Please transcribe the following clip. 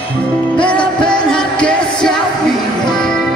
Me da pena que sea mía.